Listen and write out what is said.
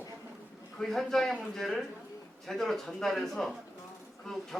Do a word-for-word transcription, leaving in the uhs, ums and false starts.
그 현장의 문제를 제대로 전달해서 그.